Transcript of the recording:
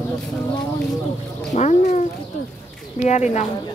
Mana? Biarin, Am.